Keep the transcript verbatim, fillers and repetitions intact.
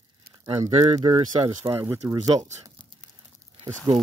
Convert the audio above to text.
I'm very, very satisfied with the results. Let's go.